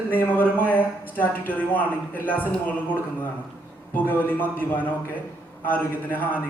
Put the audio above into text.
നിയമപരമായ statutory warning എല്ലാ സിനിമകളിലും കൊടുക്കുന്നതാണ്. പുകവലി, മദ്യപാനമൊക്കെ ആരോഗ്യത്തിന് ഹാനി.